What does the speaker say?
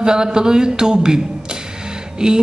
Novela pelo YouTube. E